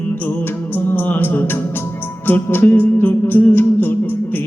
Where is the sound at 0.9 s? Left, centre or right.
Left.